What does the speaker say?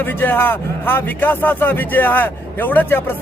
विजय हा हा विकासाचा विजय हा, एवढंच या प्रसंगी.